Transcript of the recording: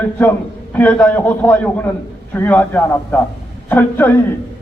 결정, 피해자의 호소와 요구는 중요하지 않았다. 철저히.